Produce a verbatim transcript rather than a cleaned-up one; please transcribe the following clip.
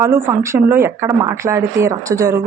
బాలు ఫంక్షన్లో ఎక్కడ మాట్లాడితే రచ్చ జరుగుతుందో.